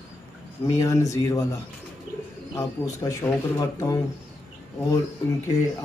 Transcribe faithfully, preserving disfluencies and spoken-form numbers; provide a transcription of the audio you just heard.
मियाँ नज़ीर वाला, आपको उसका शौक़ करवाता हूँ और उनके।